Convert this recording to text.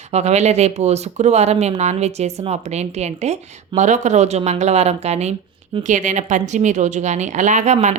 ఒకవేళ రేపు శుక్రవారం మేము నాన్ వెజ్ చేస్తున్నాం, అప్పుడు ఏంటి అంటే మరొక రోజు మంగళవారం కానీ ఇంకేదైనా పంచమి రోజు కానీ అలాగా.